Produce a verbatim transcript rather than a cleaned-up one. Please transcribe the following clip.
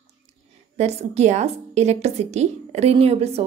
That's gas, electricity, renewable source.